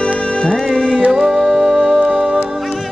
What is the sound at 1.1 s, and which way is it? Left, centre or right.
Music, centre.